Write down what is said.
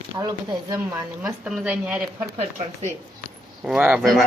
હાલો બધા જમવા અને મસ્ત મજાની હારે ફરફર પણ છે. વાહ ભાઈ વાહ.